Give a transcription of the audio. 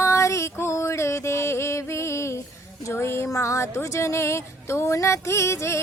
મારી કુળ દેવી, જોઈ માં તુજને તું નથી. જે.